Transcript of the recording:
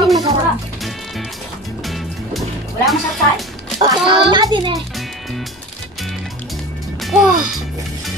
Masarap. Wala masarap sa akin. Kain natin eh. Oh.